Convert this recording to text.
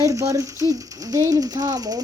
Hayır, barışçı değilim, tamam.